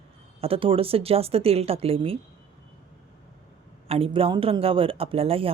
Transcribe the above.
आता थोडंसं जास्त तेल टाकले मी आणि ब्राऊन रंगावर आपल्याला ह्या.